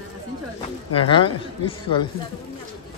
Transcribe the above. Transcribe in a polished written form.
Ajá, híjole.